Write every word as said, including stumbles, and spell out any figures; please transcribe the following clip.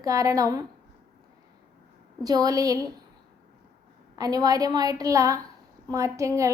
കാരണം ജോലിയിൽ അനിവാര്യമായിട്ടുള്ള മാറ്റങ്ങൾ.